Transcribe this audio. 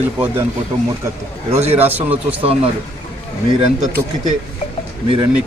వెళ్ళిపోద్ది అనుకోవటం మూర్ఖత్వం. ఈరోజు ఈ రాష్ట్రంలో చూస్తూ ఉన్నారు, మీరెంత తొక్కితే, మీరెన్ని